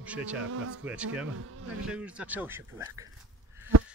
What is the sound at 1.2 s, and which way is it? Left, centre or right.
Speech, right.